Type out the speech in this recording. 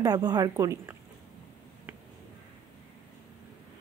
ব্যবহার করি।